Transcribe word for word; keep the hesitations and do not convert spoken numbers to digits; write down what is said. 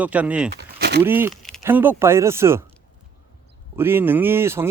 구독자님, 우리 행복 바이러스, 우리 능이 송이.